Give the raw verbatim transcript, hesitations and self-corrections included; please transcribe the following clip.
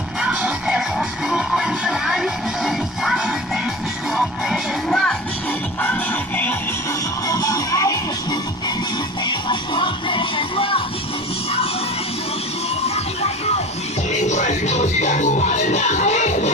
Dua.